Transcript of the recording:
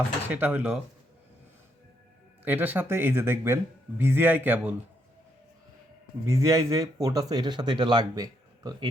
আছে সেটা হলো এটার সাথে এই যে দেখবেন ভিজিআই কেবল, ভিজিআই যে পোর্ট আছে এটার সাথে এটা লাগবে। তো।